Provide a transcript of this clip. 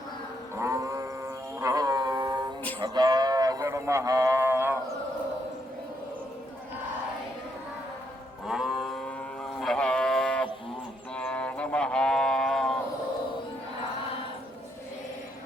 ॐ ह्रौं खगाय नमः. ॐ महापूर्णे नमः.